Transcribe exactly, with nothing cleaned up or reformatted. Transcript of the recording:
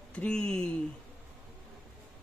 Three.